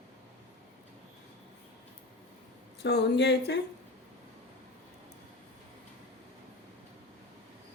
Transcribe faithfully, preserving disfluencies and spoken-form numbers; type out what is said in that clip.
चोळून घ्यायचे.